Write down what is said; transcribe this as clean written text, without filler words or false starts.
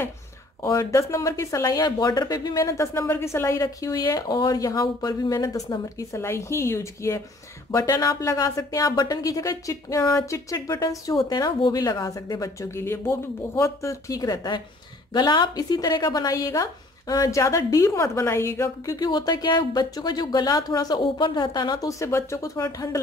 और 10 नंबर की सिलाई है, बॉर्डर पे भी मैंने 10 नंबर की सिलाई रखी हुई है और यहाँ ऊपर भी मैंने 10 नंबर की सिलाई ही यूज की है। बटन आप लगा सकते हैं, आप बटन की जगह chit chit buttons जो होते हैं ना वो भी लगा सकते हैं बच्चों के लिए, वो भी बहुत ठीक रहता है। गला आप इसी तरह का बनाइएगा, ज़्यादा डीप मत बनाइएगा, क्योंकि होता क्या है बच्चों का जो गला थोड़ा सा ओपन रहता है ना तो उससे बच्चों को थोड़ा ठंड।